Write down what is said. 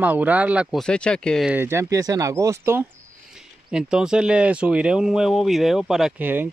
Madurar la cosecha que ya empieza en agosto. Entonces les subiré un nuevo video para que den